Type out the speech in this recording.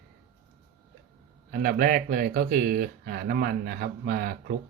อันดับแรกเลยก็คือหาน้ำมันนะครับ มาคลุก